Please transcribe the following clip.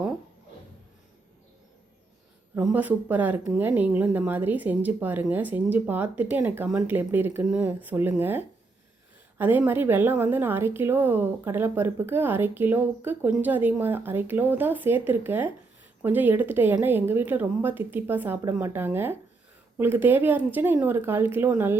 ரொம்ப சூப்பராக இருக்குங்க. நீங்களும் இந்த மாதிரி செஞ்சு பாருங்கள். செஞ்சு பார்த்துட்டு எனக்கு கமெண்ட்டில் எப்படி இருக்குன்னு சொல்லுங்கள். அதே மாதிரி வெல்லம் வந்து நான் 1/2 கிலோ கடலைப்பருப்புக்கு 1/2 கிலோவுக்கு கொஞ்சம் அதிகமாக 1/2 கிலோ தான் சேர்த்துருக்கேன். கொஞ்சம் எடுத்துட்டேன். ஏன்னா எங்கள் வீட்டில் ரொம்ப தித்திப்பாக சாப்பிட மாட்டாங்க. உங்களுக்கு தேவையாக இருந்துச்சுன்னா இன்னொரு 1/4 கிலோ நல்லா.